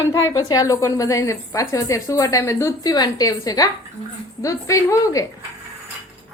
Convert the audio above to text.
થાય પછી આ લોકોને બધાને પાછું અત્યારે સુવા ટાઈમે દૂધ પીવાની ટેવ છે કા? દૂધ પીને હું કે.